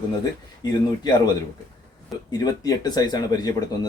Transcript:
260 രൂപക്ക്. 28 സൈസാണ് പരിചയപ്പെടുത്തുന്നത്.